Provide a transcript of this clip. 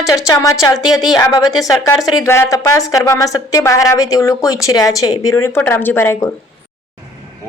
ચર્ચામાં ચાલતી હતી. આ બાબતે સરકારશ્રી દ્વારા તપાસ કરવામાં સત્ય બહાર આવે તેવું લોકો ઈચ્છી રહ્યા છે. Bureau report, Ramjibhai Raygor.